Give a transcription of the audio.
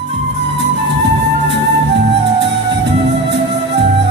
(no speech)